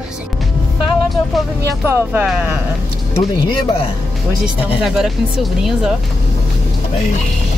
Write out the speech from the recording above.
Fala, meu povo e minha pova! Tudo em riba? Hoje estamos agora com os sobrinhos, ó.